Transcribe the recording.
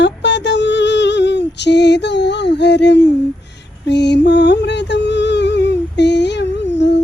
പദം ചേതോഹരം പ്രേമാമൃതം പെയ്യുന്നു.